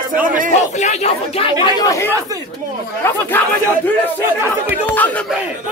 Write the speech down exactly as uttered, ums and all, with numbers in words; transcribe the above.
Both of y'all, y'all forgot why y'all here. Y'all forgot why y'all do this shit. That's what we do. I'm the man.